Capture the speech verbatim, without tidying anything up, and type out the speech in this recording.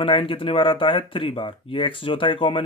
Nine कितनी बार आता है, थ्री बार। ये एक्स जो था ये कॉमन।